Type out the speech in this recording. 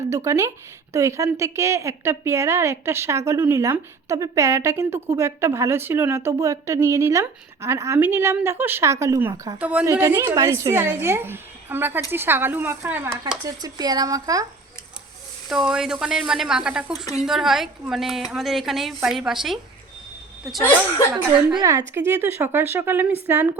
দোকানে। তো এখান থেকে একটা পেয়ারা আর একটা শাকালু নিলাম। তবে পেয়ারাটা কিন্তু খুব একটা ভালো ছিল না, তবু একটা নিয়ে নিলাম। আর আমি নিলাম দেখো শাকালু মাখা। তো বন্ধুরা, এটা নিয়ে বাড়ি চলে আর এই যে আমরা খাচ্ছি শাকালু মাখা, আর মা খাচ্ছে হচ্ছে পেয়ারা মাখা। তো এই দোকানের মানে মাখাটা খুব সুন্দর হয়, মানে আমাদের এখানেই বাড়ির পাশেই। তো চলো। বন্ধুরা, আজকে যেহেতু সকাল সকাল আমি স্নান